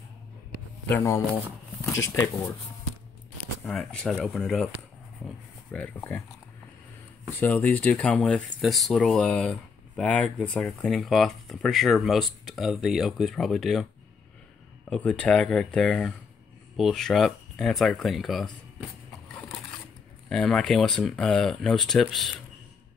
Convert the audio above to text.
They're normal, just paperwork. Alright, just had to open it up. Oh, red, okay. So these do come with this little bag that's like a cleaning cloth. I'm pretty sure most of the Oakleys probably do. Oakley tag right there, bull strap, and it's like a cleaning cloth. And I came with some nose tips.